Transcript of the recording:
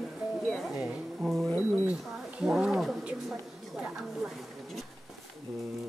Yeah. Oh, wow.